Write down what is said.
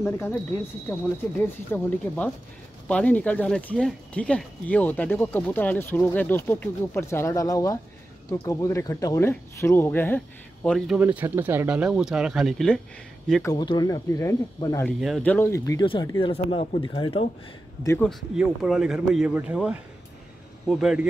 मैंने कहा ना ड्रेन सिस्टम होना चाहिए, ड्रेन सिस्टम होने के बाद पानी निकल जाना चाहिए, ठीक है। ये होता है। देखो कबूतर आने शुरू हो गए दोस्तों, क्योंकि ऊपर चारा डाला हुआ है तो कबूतर इकट्ठा होने शुरू हो गए हैं। और ये जो मैंने छत में चारा डाला है वो चारा खाने के लिए ये कबूतरों ने अपनी रेंज बना ली है। चलो इस वीडियो से हटके ज़रा सा मैं आपको दिखा देता हूँ। देखो ये ऊपर वाले घर में ये बैठा हुआ है, वो बैठ गया।